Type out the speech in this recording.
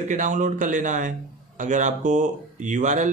करके डाउनलोड कर लेना है। अगर आपको URL